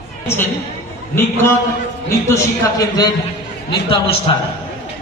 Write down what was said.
নিক্ষণ নৃত্য শিক্ষা কেন্দ্রের নৃত্যানুষ্ঠান।